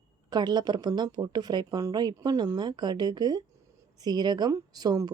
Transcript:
கடலைப்பருப்பும் தான் போட்டு ஃப்ரை பண்ணுறோம். இப்போ நம்ம கடுகு, சீரகம், சோம்பு.